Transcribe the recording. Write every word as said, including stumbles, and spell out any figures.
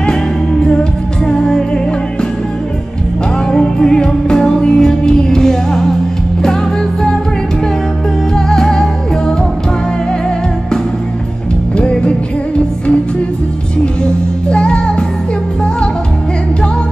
End of time, I will be a millionaire. Promise I remember that you're mine. Baby, can you see through the tears? Love you more and all.